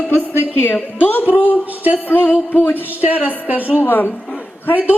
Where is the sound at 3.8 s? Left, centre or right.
Left.